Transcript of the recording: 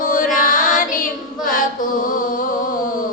రానివ్వకు.